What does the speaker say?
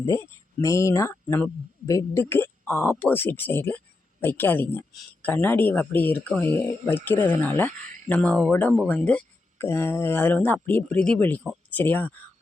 மெயினாக நம்ம பெட்டுக்கு ஆப்போசிட் சைடில் வைக்காதீங்க. கண்ணாடியை அப்படி இருக்க வைக்கிறதுனால நம்ம உடம்பு வந்து அதில் வந்து அப்படியே பிரதிபலிக்கும், சரியா?